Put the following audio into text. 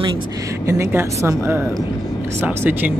Links, and they got some sausage in.